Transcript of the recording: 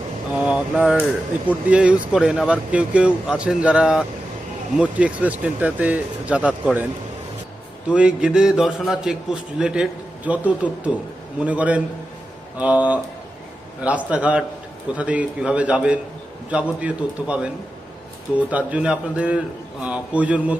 আপনার রিপোর্ট দিয়ে ইউজ করেন। আবার কেউ কেউ আছেন যারা মৈত্রী এক্সপ্রেস ট্রেনটাতে যাতায়াত করেন। তো এই গেদে দর্শনা চেকপোস্ট রিলেটেড যত তথ্য মনে করেন, রাস্তাঘাট কোথা থেকে কীভাবে যাবেন, যাবতীয় তথ্য পাবেন। তো তার জন্য আপনাদের প্রয়োজন মতো।